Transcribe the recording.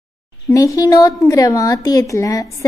நெகினோத்ங்கிற வாத்தியத்தில்.